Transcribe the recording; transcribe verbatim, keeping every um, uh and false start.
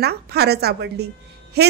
फारच आवडली. हे.